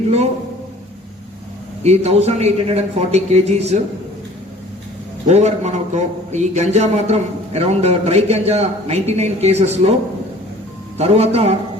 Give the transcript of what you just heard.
దీంట్లో ఈ 1840 kgs over మనకు ఈ గంజా మాత్రం అరౌండ్ డ్రై గంజా 99 కేసెస్లో, తర్వాత.